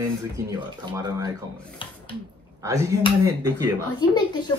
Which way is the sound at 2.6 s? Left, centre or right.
Centre.